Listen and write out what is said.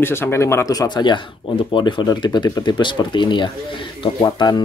Bisa sampai 500 watt saja untuk power divider tipe-tipe seperti ini ya. Kekuatan